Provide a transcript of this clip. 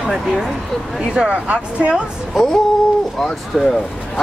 My dear. These are our oxtails. Oh, oxtail.